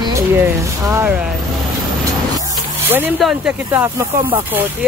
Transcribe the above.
Yeah, alright. When him done take it off, I come back out.